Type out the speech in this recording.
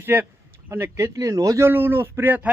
છે અને કેટલી નોઝલોનો સ્પ્રે થાય.